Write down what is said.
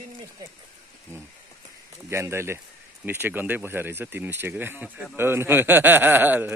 ज्ञान दाइले मिस्टेक गर्दै बसेको रहेछ, 3 मिस्टेक।